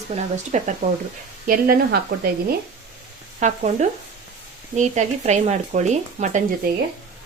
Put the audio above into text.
Spoon ಆಗೋಷ್ಟು pepper powder ಎಲ್ಲನೂ ಹಾಕ್ಕೊಡ್ತಾ ಇದ್ದೀನಿ. ಹಾಕ್ಕೊಂಡು ನೀಟಾಗಿ ಫ್ರೈ ಮಾಡ್ಕೊಳ್ಳಿ ಮಟನ್ ಜೊತೆಗೆ.